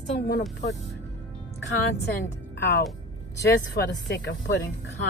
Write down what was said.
Don't want to put content out just for the sake of putting content.